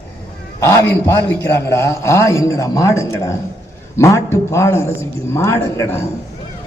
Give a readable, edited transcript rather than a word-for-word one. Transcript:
ஆவின் பால் விற்கிறாங்கடா. ஆ எங்கடா, மாடு எங்கடா? மாட்டு பால் அரசு விற்கிது, மாடு எங்கடா?